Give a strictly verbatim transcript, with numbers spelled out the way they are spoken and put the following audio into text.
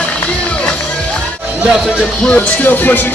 Nothing to prove, still pushing.